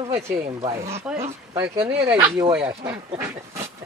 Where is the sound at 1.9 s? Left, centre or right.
Centre.